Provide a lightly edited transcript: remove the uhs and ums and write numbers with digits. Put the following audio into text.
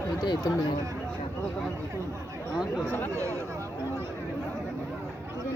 এটাই তো মেন।